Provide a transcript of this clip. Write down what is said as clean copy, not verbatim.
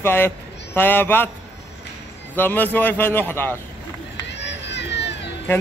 طيبات زمزو 2011.